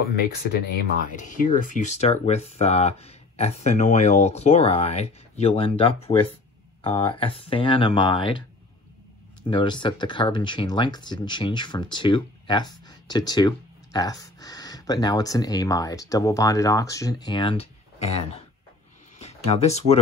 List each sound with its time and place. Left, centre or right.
1.1 s speech: left
9.5 s speech: centre